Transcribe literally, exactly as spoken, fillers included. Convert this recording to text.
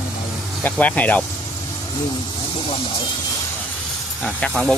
Cắt vát hai đầu. Nghiêng khoảng bốn mươi lăm độ. À, cắt khoảng bốn.